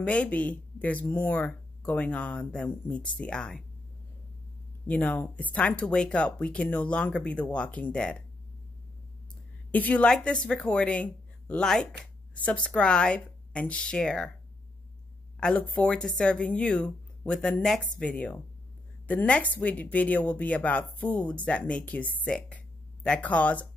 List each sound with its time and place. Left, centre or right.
0.0 s speech: centre
4.8 s speech: centre
9.7 s speech: centre
15.4 s speech: centre